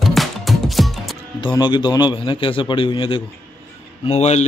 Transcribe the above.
दोनों की दोनों बहनें कैसे पड़ी हुई हैं देखो। मोबाइल।